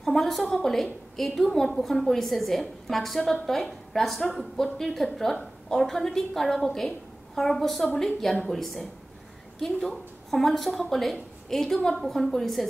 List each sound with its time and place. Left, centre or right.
0.0 s a woman's voice: centre